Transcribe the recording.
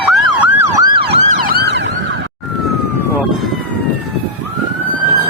Wah.